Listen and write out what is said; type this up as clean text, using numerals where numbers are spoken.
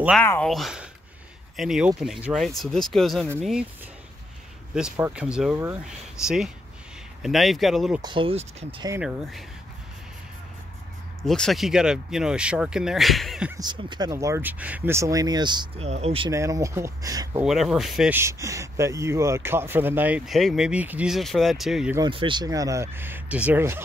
Allow any openings, right? So this goes underneath, this part comes over, see? And now you've got a little closed container. Looks like you got a shark in there, some kind of large miscellaneous ocean animal or whatever fish that you caught for the night. Hey, maybe you could use it for that too. You're going fishing on a deserted